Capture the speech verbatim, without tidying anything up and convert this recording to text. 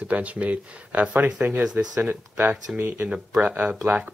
To Benchmade. Uh, funny thing is, they sent it back to me in a, a black